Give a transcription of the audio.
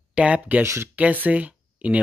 Tap gashur kese in a.